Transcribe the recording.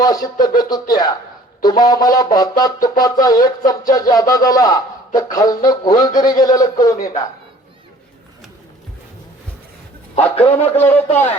अशी तब्येत होत्या. तुम्हा आम्हाला भातात तुपाचा एक चमचा जादा झाला तर खालनं घोळ जरी गेलेलं कळून येणार. आक्रमक लढत आहे.